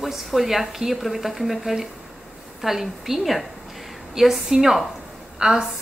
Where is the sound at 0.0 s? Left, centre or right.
Centre.